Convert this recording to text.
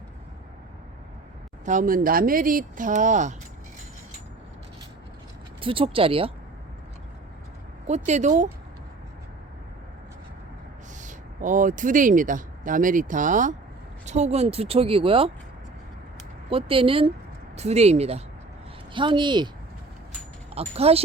다음은 나메리타 두 촉짜리요. 꽃대도 두 대입니다. 나메리타 촉은 두 촉이고요. 꽃대는 두 대입니다. 향이 아카시아.